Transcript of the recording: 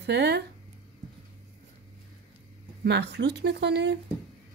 مخلوط می‌کنیم.